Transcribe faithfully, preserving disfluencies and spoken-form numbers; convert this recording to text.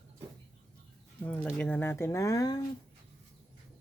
Hmm, lagyan na natin ng